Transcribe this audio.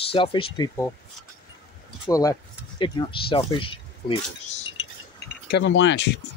Selfish people will elect ignorant, selfish leaders. Kevin Blanch.